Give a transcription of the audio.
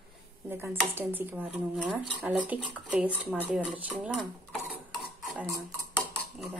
இந்த கன்சிஸ்டன்சிக்கு வரணுங்க. நல்லா திக் பேஸ்ட் மாதிரி வந்துருச்சுங்களா பாருங்க. இதை.